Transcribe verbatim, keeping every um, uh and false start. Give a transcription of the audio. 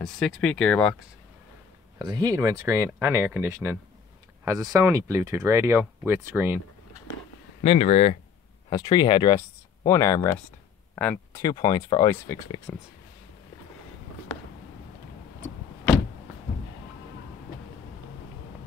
Has a six-speed gearbox, has a heated windscreen and air conditioning, has a Sony Bluetooth radio with screen, and in the rear has three headrests, one armrest and two points for ISOFIX fixings.